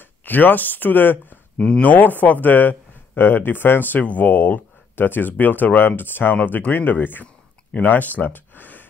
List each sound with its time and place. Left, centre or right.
0.2 s speech: left
6.3 s speech: left